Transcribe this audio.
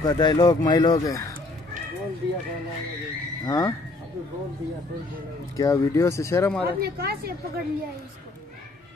का डायलॉग माइलॉग है। बोल दिया। हाँ, बोल दिया, फिर क्या वीडियो से शर्म आ रहा है? आपने कहाँ से पकड़ लिया है इसको?